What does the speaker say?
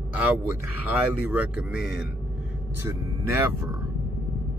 I would highly recommend to never,